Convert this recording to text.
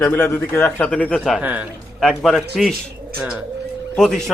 মিলে যদি কেউ একসাথে নিতে চায়, হ্যাঁ, একবারে পিস 2500।